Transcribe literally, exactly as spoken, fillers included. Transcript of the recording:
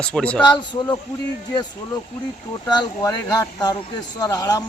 Total ষোলো কুড়ি, যে ষোলো কুড়ি টোটাল গড়েঘাট, তারকেশ্বর, আরাম।